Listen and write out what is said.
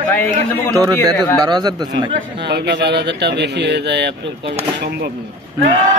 তোর বেতন 12,000 দিচ্ছে নাকি? হ্যাঁ, 12,000 টাকা বেশি হয়ে যায়, অ্যাপ্রুভ করবে না। সম্ভব না।